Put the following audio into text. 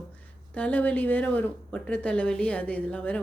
தலைவலி வேறு வரும், ஒற்றை தலைவலி அது இதெல்லாம் வேறு.